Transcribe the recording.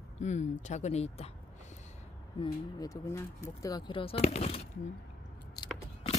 작은 애 있다. 얘도 그냥 목대가 길어서.